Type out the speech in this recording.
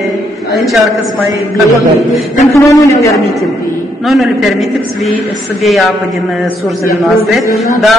Încearcă să mai ca copii. Pentru că noi nu le permitem. Noi nu le permitem să bei apă din sursele noastre, da.